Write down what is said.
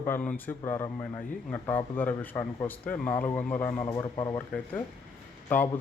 రూపాయల నుంచి ప్రారంభమైనాయి. ఇంకా టాప్ ధర విషయానికి వస్తే 440 రూపాయల వరకు అయితే టాప్.